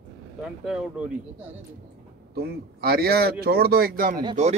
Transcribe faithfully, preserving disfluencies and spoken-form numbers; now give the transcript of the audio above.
तानता है और डोरी। तुम आर्या छोड़ दो एकदम डोरी।